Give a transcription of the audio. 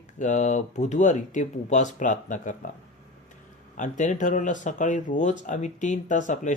बुधवारी ते उपवास प्रार्थना करणार. आणि त्यांनी ठरवलं, सकाळी रोज आम्ही 3 तास आपल्या.